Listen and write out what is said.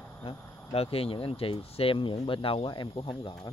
Đó. Đôi khi những anh chị xem những bên đâu á em cũng không rõ.